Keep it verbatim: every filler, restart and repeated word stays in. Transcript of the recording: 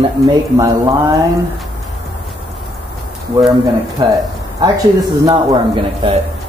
Make my line where I'm gonna cut. Actually, this is not where I'm gonna cut.